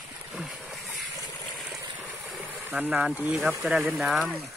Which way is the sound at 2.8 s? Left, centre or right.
Right.